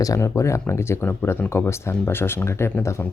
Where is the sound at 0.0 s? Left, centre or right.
Left.